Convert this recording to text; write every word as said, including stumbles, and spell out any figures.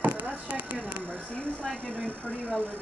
So let's check your numbers. Seems like you're doing pretty well with